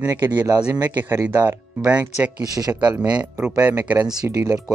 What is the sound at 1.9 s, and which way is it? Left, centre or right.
Speech, centre.